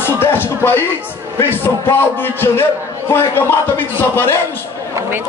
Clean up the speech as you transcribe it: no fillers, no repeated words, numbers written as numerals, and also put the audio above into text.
Sudeste do país, vem de São Paulo, do Rio de Janeiro, vão reclamar também dos aparelhos.